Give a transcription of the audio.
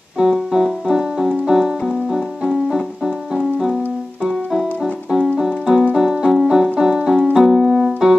(no speech)